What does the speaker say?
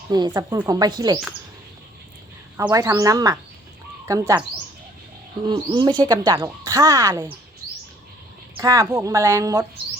นี่สรรพคุณของใบขี้เหล็ก เอาไว้ทำน้ำหมัก กำจัด ไม่ใช่กำจัดหรอกฆ่าเลย ฆ่าพวกแมลงมด